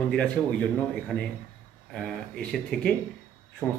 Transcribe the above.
মন্দির আছে, ওই জন্য এখানে এসে থেকে সমস্ত।